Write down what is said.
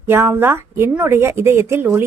யா அல்லாஹ், என்னுடைய இதயத்தில் ஒளி.